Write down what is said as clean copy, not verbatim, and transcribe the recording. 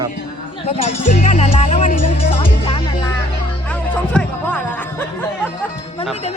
ก็แบบชิงกันนั่นล่ะแล้ววันนี้1 2 3นั่นล่ะเอาชมช่วยกับพ่อแล้วล่ะ มันมีแต่